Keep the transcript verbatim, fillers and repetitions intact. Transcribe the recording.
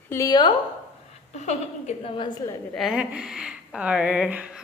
लियो कितना मस्त लग रहा है। और।